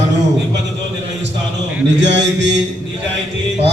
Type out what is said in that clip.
నిబద్ధతతో నిర్వహిస్తాను. నిజాయితీ, నిజాయితీ.